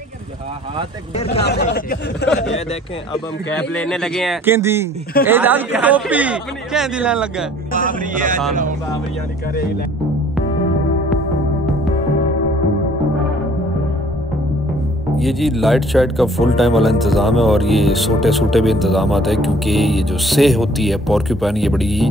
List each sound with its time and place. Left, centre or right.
1.1 s speech: left
1.4 s speech: left
3.1 s speech: centre
4.6 s speech: centre
8.0 s speech: right
15.1 s speech: centre